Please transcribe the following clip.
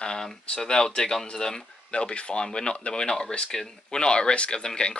So they'll dig under them. They'll be fine. We're not at risk of them getting